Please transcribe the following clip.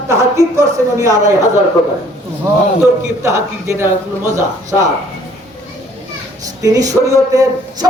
তাহকিক করছেন উনি 2500 প্রকার। তরকিব তাহকিক যেটা মজা সার। তিনি শরীয়তের।